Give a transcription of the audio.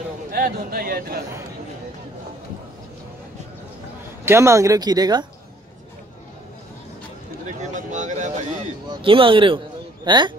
क्या मांग रहे हो खीरे का? कितने कीमत मांग रहा है भाई? की मांग रहे हो? हैं?